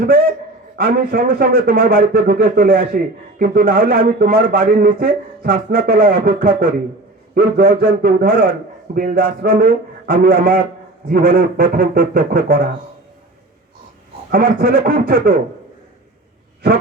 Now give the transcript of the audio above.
আসবে, আমি সঙ্গে সঙ্গে তোমার বাড়িতে ঢুকে চলে আসি, কিন্তু না হলে আমি তোমার বাড়ির নিচে সাসনাতলায় অপেক্ষা করি। এর জলজ্যান্ত উদাহরণ বেলদা আশ্রমে আমি আমার জীবনের প্রথম প্রত্যক্ষ করা। আমার ছেলে খুব ছোট।